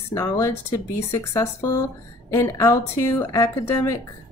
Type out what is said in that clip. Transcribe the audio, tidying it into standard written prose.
Knowledge to be successful in L2 academic.